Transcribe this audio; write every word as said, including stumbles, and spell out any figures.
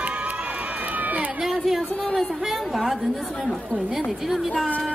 네, 안녕하세요. 소나무에서 하영과 눈웃음을 맡고 있는 애진입니다.